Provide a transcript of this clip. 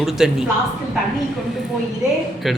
சுடு தண்ணி. பிளாஸ்கில் தண்ணி கொண்டு போகிறேன்.